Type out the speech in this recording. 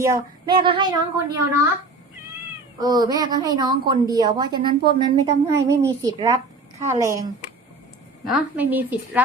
ยว แม่ก็ให้น้องคนเดียวเนาะ เออ แม่ก็ให้น้องคนเดียว เพราะฉะนั้นพวกนั้นไม่ต้องให้ไม่มีสิทธิ์รับค่าแรง เนาะไม่มีสิทธิ์รับ